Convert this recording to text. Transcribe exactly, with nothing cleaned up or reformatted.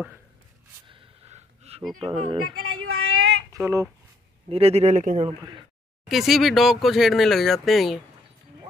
छोटा है, चलो धीरे धीरे लेके जाना पड़ेगा। किसी भी डॉग को छेड़ने लग जाते हैं ये।